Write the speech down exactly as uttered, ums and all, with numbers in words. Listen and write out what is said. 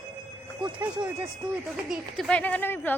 কোথায় চলে যাস তুই? তোকে দেখতে পাই না কেন আমি ব্লগ।